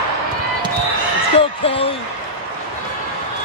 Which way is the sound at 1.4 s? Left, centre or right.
Centre.